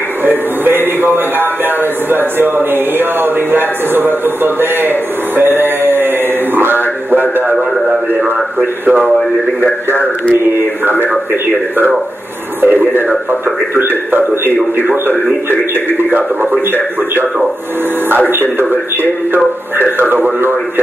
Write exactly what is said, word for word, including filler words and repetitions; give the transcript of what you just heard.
Eh, vedi come cambiano le situazioni. Io ringrazio soprattutto te per... Eh... Ma guarda, guarda Davide, ma questo, il ringraziarmi a me fa piacere, però eh, viene dal fatto che tu sei stato sì un tifoso all'inizio che ci ha criticato, ma poi ci hai appoggiato al cento per cento, sei stato con noi.